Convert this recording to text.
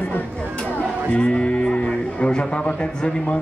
E eu já estava até desanimando.